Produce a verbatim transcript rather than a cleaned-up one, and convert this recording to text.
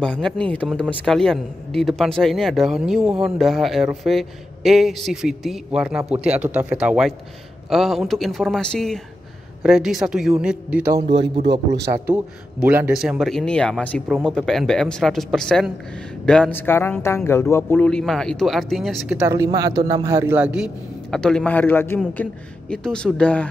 Banget nih teman-teman sekalian. Di depan saya ini ada New Honda H R V E C V T warna putih atau Taffeta White. Uh, untuk informasi, ready satu unit di tahun dua ribu dua puluh satu bulan Desember ini ya, masih promo P P N B M seratus persen dan sekarang tanggal dua puluh lima, itu artinya sekitar lima atau enam hari lagi atau lima hari lagi mungkin itu sudah.